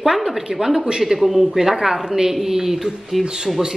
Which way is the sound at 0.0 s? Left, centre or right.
Centre.